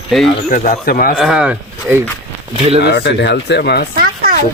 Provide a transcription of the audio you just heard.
এই যাচ্ছে মাছ। হ্যাঁ, এই ঢেলে দিচ্ছে, ঢালছে মাছ।